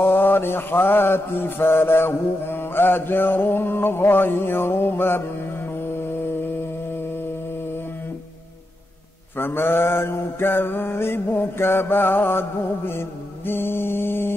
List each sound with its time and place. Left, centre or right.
0.0 s mantra: left
9.4 s mantra: left